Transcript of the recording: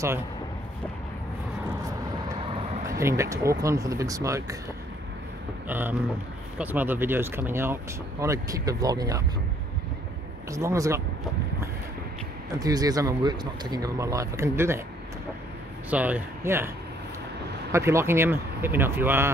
So, heading back to Auckland for the big smoke. Got some other videos coming out. I want to keep the vlogging up. As long as I got enthusiasm and work's not taking over my life, I can do that. So, yeah. Hope you're liking them. Let me know if you are.